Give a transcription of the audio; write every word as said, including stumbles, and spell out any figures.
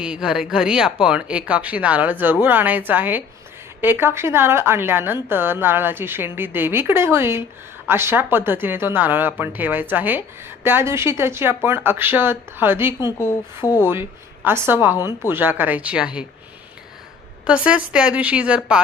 घर घरी आपण एकाक्षी नारळ जरूर आणायचा आहे. एकाक्षी नारळ आणल्यानंतर नारळाची शेंडी देवीकडे होईल अशा पद्धतीने तो नारळ आपण ठेवायचा आहे. त्या दिवशी त्याची आपण अक्षत, हळदी कुंकू, फूल असं वाहून पूजा करायची आहे. तसेच त्या दिवशी जर पा.